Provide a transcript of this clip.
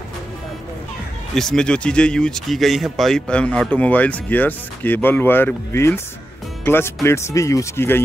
इसमें जो चीज़ें यूज की गई हैं, pipe and automobiles gears, cable wire wheels, clutch plates भी यूज की गई।